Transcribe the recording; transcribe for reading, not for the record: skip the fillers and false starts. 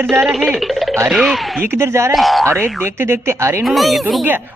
जा रहा है? अरे ये किधर जा रहा है? अरे देखते देखते, अरे नो ये तो रुक गया।